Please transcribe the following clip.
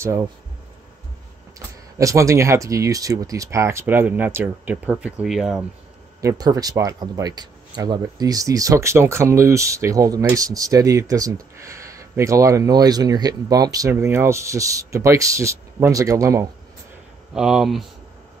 So that's one thing you have to get used to with these packs. But other than that, they're perfectly they're perfect spot on the bike. I love it. These hooks don't come loose. They hold it nice and steady. It doesn't make a lot of noise when you're hitting bumps and everything else. Just the bike's just runs like a limo.